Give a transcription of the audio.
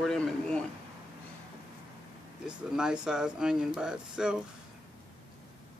Them in one. This is a nice size onion by itself.